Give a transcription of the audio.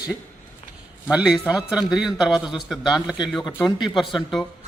మళ్ళీ సంవత్సరం తిరిగిన తర్వాత చూస్తే దాంట్లోకి వెళ్ళి ఒక 20%